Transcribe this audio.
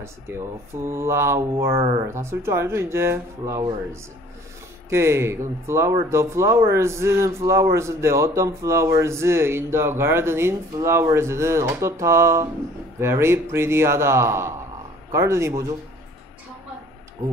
쓸게요. Flower 다 쓸 줄 알죠 이제? Flowers. 오케이. 그럼 flower, the flowers는 flowers인데 어떤 flowers? In the garden in flowers는 어떻다? Very pretty하다. Garden이 뭐죠? 정원.